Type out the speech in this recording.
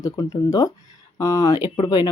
అద్దుకుంటుందో. ఎప్పుడు పోయినా.